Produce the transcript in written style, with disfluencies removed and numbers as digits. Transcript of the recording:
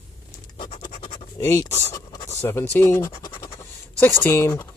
8, 17, 16.